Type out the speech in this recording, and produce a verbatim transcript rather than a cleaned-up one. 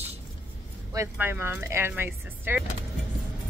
With my mom and my sister.